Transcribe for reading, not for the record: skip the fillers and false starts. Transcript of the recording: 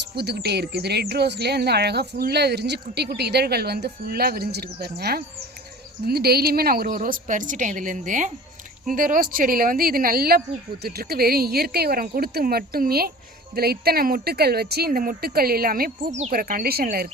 பூத்துக்கிட்டே இருக்குது. இது ரெட் ரோஸ்லேயே வந்து அழகாக ஃபுல்லாக விரிஞ்சு குட்டி குட்டி இதழ்கள் வந்து ஃபுல்லாக விரிஞ்சிருக்கு பாருங்க. இது வந்து டெய்லியுமே நான் ஒரு ஒரு ரோஸ் பறிச்சிட்டேன் இதுலேருந்து. இந்த ரோஸ் செடியில் வந்து இது நல்லா பூ பூத்துட்ருக்கு. வெறும் இயற்கை உரம் கொடுத்து மட்டுமே இதில் இத்தனை மொட்டுக்கள் வச்சு இந்த மொட்டுக்கள் எல்லாமே பூ பூக்கிற கண்டிஷனில் இருக்குது.